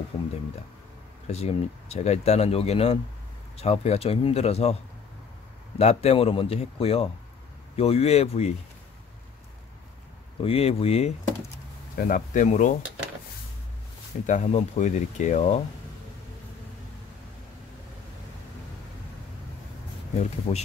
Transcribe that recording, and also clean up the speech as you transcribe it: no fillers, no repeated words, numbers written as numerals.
보면 됩니다. 그래서 지금 제가 일단은 여기는 작업하기가 좀 힘들어서 납땜으로 먼저 했고요. 요 위에 부위 제가 납땜으로 일단 한번 보여드릴게요. 이렇게 보시면.